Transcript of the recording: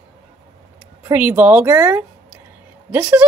Pretty Vulgar. This is